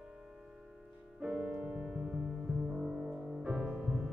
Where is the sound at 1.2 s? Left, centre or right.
Centre.